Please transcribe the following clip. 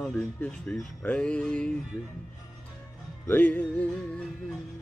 In history's pages. Live.